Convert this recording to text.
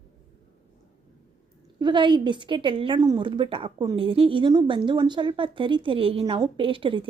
ಇವಾಗ ಈ ಬಿಸ್ಕೆಟ್ ಎಲ್ಲನೂ ಮುರಿದ್ಬಿಟ್ಟು ಹಾಕ್ಕೊಂಡಿದ್ದೀನಿ. ಇದನ್ನು ಬಂದು ಒಂದು ಸ್ವಲ್ಪ ತರಿ ತರಿಯಾಗಿ ನಾವು ಪೇಸ್ಟ್ ರೀತಿ.